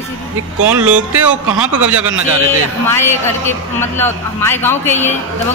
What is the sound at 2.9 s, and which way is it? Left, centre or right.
A man's voice, centre.